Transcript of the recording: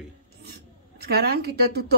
Sekarang kita tutup.